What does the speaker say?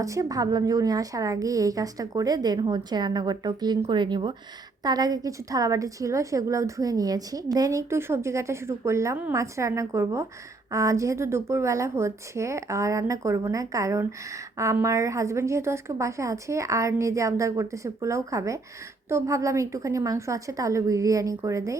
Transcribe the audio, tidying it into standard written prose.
আছে। ভাবলাম যে উনি আসার আগেই এই কাজটা করে দেন হচ্ছে রান্নাঘরটাও ক্লিন করে নিব। তার আগে কিছু থালাবাটি ছিল, সেগুলোও ধুয়ে নিয়েছি। দেন একটু সবজি কাটা শুরু করলাম, মাছ রান্না করব। যেহেতু দুপুরবেলা হচ্ছে, রান্না করব না, কারণ আমার হাজব্যান্ড যেহেতু আজকে বাসায় আছে আর নিজে আবদার করতেছে পোলাও খাবে, তো ভাবলাম একটুখানি মাংস আছে তাহলে বিরিয়ানি করে দেই।